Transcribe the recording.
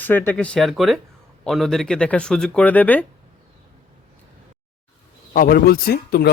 এটাকে শেয়ার করে অন্যদেরকে দেখার সুযোগ করে দেবে। আবার বলছি, তোমরা।